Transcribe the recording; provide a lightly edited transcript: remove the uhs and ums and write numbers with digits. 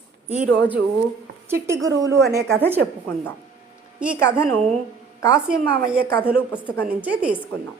ఈరోజు చిట్టి గురువులు అనే కథ చెప్పుకుందాం. ఈ కథను కాశీమామయ్య కథలు పుస్తకం నుంచి తీసుకున్నాం.